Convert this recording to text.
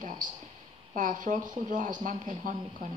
است و افراد خود را از من پنهان می کنند.